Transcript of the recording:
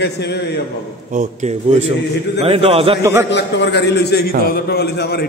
Same পাব। Okay, বুজিছোঁ। মানে 10,000 টকাত 1 লাখ টকাৰ গাড়ী লৈছে সি, 10,000 টকা লৈছে আমাৰ।